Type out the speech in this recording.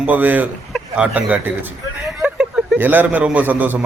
ரொம்பவே ஆட்டம் காட்டிருச்சு. எல்லாருமே ரொம்ப சந்தோஷமா.